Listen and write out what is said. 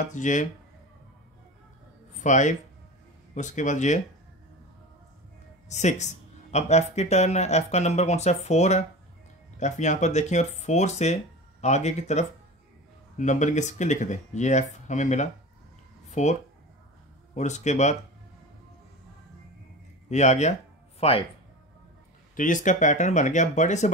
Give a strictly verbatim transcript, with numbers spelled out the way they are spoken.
ये फाइव, उसके बाद ये सिक्स। अब एफ की टर्न है, एफ का नंबर कौन सा है, फोर है। एफ यहाँ पर देखें और फोर से आगे की तरफ नंबरिंग इसके लिख दें। ये एफ हमें मिला फोर और उसके बाद ये आ गया फाइव। तो ये इसका पैटर्न बन गया। बड़े से।